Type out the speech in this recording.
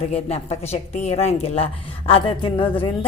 ಜ್ಞಾಪಕ ಶಕ್ತಿ ಇರೋಂಗಿಲ್ಲ. ಅದು ತಿನ್ನೋದರಿಂದ.